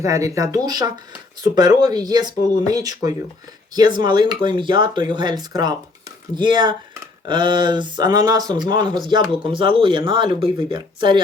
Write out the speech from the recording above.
Гелі для душа, суперові, є з полуничкою, є з малинкою м'ятою гель-скраб, є з ананасом, з манго, з яблуком, з алоє на будь-який вибір. Серія.